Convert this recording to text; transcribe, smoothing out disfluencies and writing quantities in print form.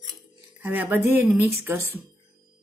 હવે આ બધી એને મિક્સ કરશું.